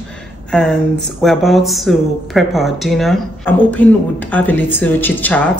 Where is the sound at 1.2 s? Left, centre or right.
Centre.